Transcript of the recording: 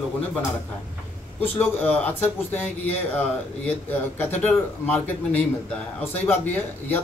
लोगों ने बना रखा है। कुछ लोग अक्सर पूछते हैं कि ये कैथेटर मार्केट में नहीं मिलता है, और सही बात भी है। या।